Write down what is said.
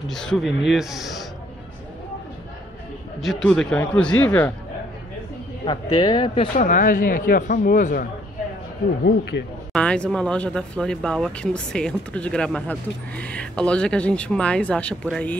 De souvenirs, de tudo aqui, ó. Inclusive, ó, até personagem aqui, ó, famoso, ó, o Hulk. Mais uma loja da Florybal aqui no centro de Gramado. A loja que a gente mais acha por aí.